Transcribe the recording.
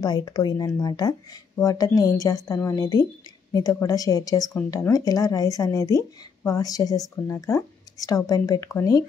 బయట పోయినమాట. వాటర్ని ఏం చేస్తాను అనేది మీతో కూడా షేర్ చేసుకుంటాను. ఇలా రైస్ అనేది వాష్ చేసేసుకున్నాక స్టవ్ పైన పెట్టుకొని.